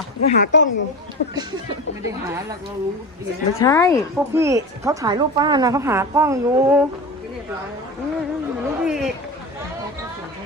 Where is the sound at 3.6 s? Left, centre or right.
Centre.